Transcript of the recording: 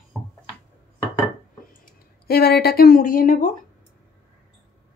এবার এটাকে মুড়িয়ে নেব।